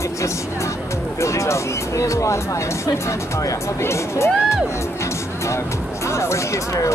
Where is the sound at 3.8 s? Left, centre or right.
Left.